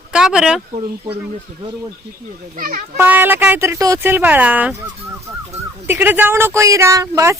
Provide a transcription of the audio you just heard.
का बरं? पडून पडून येतो दरवर्षी ती येतं घरी. पायाला काहीतरी टोचेल बाळा. तिकडे जाऊ नको इरा, बस.